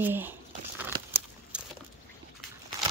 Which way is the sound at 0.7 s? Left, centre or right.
Centre.